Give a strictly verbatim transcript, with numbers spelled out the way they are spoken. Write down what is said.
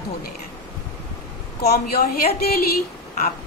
धोने हैं। Comb your hair daily. आप।